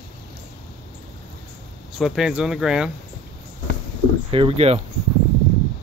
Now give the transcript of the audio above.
Sweatpants on the ground. Here we go.